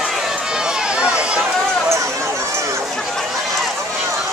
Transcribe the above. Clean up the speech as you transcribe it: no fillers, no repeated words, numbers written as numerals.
He's going to pick up the flag in the middle of the field.